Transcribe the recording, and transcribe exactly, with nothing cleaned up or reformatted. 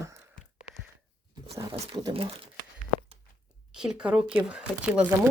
Зараз будемо. Кілька років хотіла замовити.